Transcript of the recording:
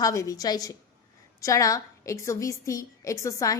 ભાવે વેચાય છે. ચણા 120થી 160.